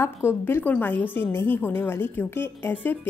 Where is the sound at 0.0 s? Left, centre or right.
Left.